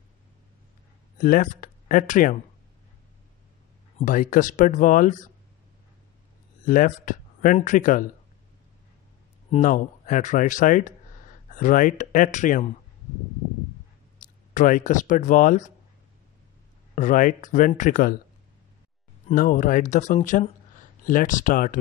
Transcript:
Left atrium, bicuspid valve, left ventricle. Now at right side, right atrium, tricuspid valve, right ventricle. Now write the function. Let's start.